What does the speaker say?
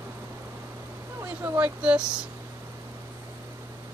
I'll leave it like this.